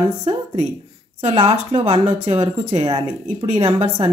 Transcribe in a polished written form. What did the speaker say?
Ones 3. So లాస్ట్లో 1 వచ్చే వరకు చేయాలి. ఇప్పుడు ఈ నెంబర్స్.